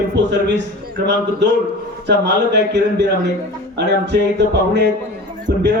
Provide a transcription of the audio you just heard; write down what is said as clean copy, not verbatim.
Tempo service क्रमांक 2 चा मालक आहे किरण बिरामणे आणि आमचे इथं पाहुणे आहेत, पण.